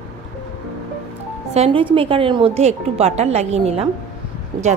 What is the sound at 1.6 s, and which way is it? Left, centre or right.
Speech, right.